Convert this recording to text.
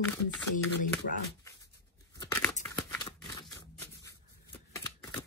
Look and see, Libra.